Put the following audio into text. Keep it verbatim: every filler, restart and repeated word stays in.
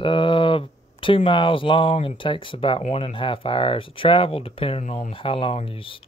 Uh, two miles long and takes about one and a half hours to travel, depending on how long you